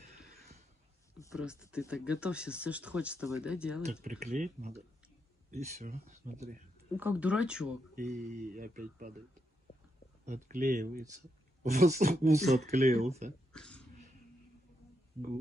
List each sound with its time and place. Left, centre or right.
1.3 s speech: centre
3.8 s speech: right
7.0 s speech: centre
7.9 s speech: right
10.2 s speech: right
13.5 s a sound: centre